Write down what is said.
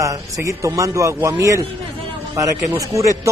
Seguir tomando aguamiel para que nos cure todo.